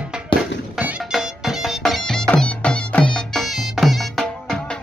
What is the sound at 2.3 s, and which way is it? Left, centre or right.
Music, centre.